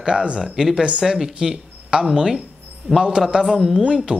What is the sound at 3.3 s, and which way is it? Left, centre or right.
Speech, centre.